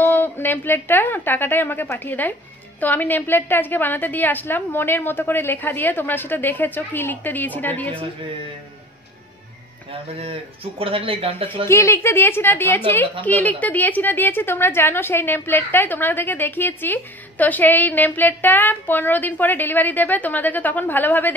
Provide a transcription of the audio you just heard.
Name প্লেটটা টাকাটাই আমাকে পাঠিয়ে দেয়। তো আমি নেম প্লেটটা আজকে বানাতে দিয়ে আসলাম মনের মতো করে লেখা দিয়ে। তোমরা সেটা দেখেছো কি লিখতে দিয়েছি না দিয়েছি, চুপ করে থাকলে গানটা চলে কি লিখতে দিয়েছি না দিয়েছি, কি লিখতে দিয়েছি না দিয়েছি তোমরা জানো। সেই নেম প্লেটটাই তোমাদেরকে দেখিয়েছি। তো সেই নেম প্লেটটা 15 দিন পরে ডেলিভারি দেবে, তোমাদেরকে তখন ভালোভাবে।